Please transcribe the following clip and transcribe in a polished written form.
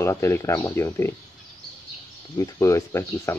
ដល់ Telegram របស់យើងទេវាធ្វើឲ្យ space ទូរស័ព្ទ។